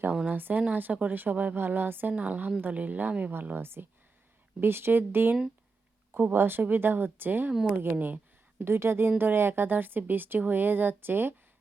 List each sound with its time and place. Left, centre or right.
0.3 s a woman's voice: right
2.1 s a woman's voice: right
3.4 s a woman's voice: right
8.5 s speech: right
9.0 s speech: right